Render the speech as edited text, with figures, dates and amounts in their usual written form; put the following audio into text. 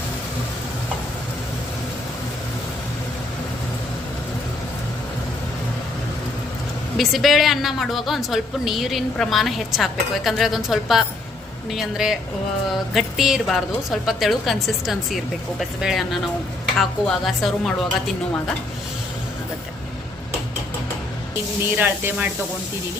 ಬಿಸಿಬೇಳೆ ಅನ್ನ ಮಾಡುವಾಗ ಒಂದು ಸ್ವಲ್ಪ ನೀರಿನ ಪ್ರಮಾಣ ಹೆಚ್ಚು ಹಾಕಬೇಕು. ಯಾಕಂದರೆ ಅದೊಂದು ಸ್ವಲ್ಪ ಅಂದರೆ ಗಟ್ಟಿ ಇರಬಾರ್ದು, ಸ್ವಲ್ಪ ತೆಳು ಕನ್ಸಿಸ್ಟೆನ್ಸಿ ಇರಬೇಕು. ಬಿಸಿಬೇಳೆ ಅನ್ನ ನಾವು ಹಾಕುವಾಗ, ಸರ್ವ್ ಮಾಡುವಾಗ, ತಿನ್ನುವಾಗ ಆಗುತ್ತೆ. ನೀರು ಅಳತೆ ಮಾಡಿ ತೊಗೊತಿದ್ದೀವಿ.